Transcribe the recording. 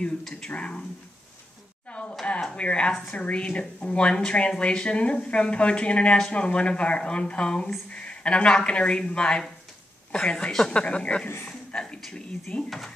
You to drown. So we were asked to read one translation from Poetry International and one of our own poems. And I'm not going to read my translation from here because that'd be too easy.